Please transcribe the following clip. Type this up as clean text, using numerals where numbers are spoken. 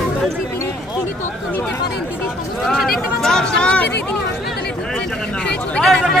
তিনি তথ্য নিতে পারেন, তিনি সমস্ত বিষয় দেখতে পাচ্ছেন। প্রধানমন্ত্রী তিনি হাসপাতালে ঢুকছেন, সেই ছবিটা।